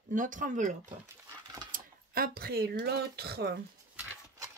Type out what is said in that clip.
Notre enveloppe. Après l'autre.